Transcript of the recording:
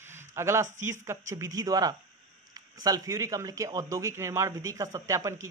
अगला, शीर्ष कक्ष विधि द्वारा सल्फ्यूरिक अम्ल के औद्योगिक निर्माण विधि का सत्यापन की।